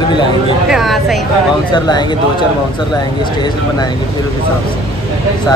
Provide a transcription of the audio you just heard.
भी लाएंगे। हाँ सही बात। बाउंसर लाएंगे, 2-4 बाउंसर लाएंगे, स्टेज बनाएंगे, फिर उस हिसाब से।